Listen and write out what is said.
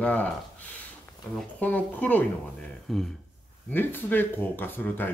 が、この黒いのはね、熱で硬化するタイプ。